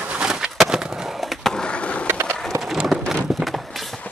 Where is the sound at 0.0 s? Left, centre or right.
Centre.